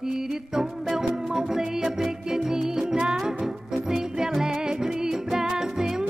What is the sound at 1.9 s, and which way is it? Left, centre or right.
Music, centre.